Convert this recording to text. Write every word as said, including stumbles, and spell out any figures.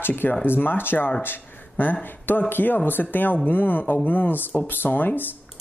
Aqui, ó, Smart Art, né? Então aqui, ó, você tem alguma, algumas opções.